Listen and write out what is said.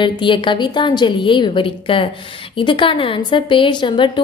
நிகழ்த்திய கவிதாஞ்சலியை விவரிக்க. இதுக்கான answer page number.